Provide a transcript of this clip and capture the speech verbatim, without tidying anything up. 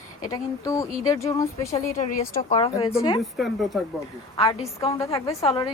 এটা কিন্তু ঈদের জন্য স্পেশালি এটা রিস্টক করা হয়েছে। ডিসকাউন্টও থাকবে আপু। আর ডিসকাউন্টও থাকবে। সালোয়ারের।